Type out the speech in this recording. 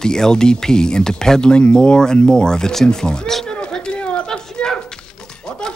The LDP into peddling more and more of its influence.